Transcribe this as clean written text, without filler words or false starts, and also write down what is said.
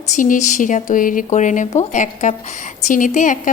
চিনির শিরা তৈরি করে নেব। 1 কাপ চিনিতে 1 কাপ।